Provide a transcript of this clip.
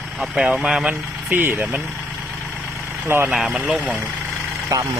เอาไปเอามามันฟรีแต่มัน ล้อหน้ามันลงหม่องต่ำ